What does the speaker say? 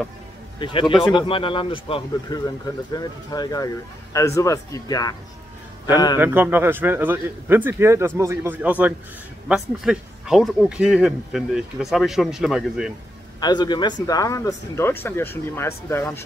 Ich hätte ja auch auf meiner Landessprache bepöbeln können, das wäre mir total egal gewesen. Also sowas geht gar nicht. Dann kommt noch erschwerend, also prinzipiell, das muss ich auch sagen, Maskenpflicht haut okay hin, finde ich. Das habe ich schon schlimmer gesehen. Also gemessen daran, dass in Deutschland ja schon die meisten daran